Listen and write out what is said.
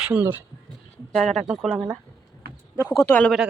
সুন্দর জায়গাটা, একদম খোলামেলা। দেখো কত অ্যালোভেরা।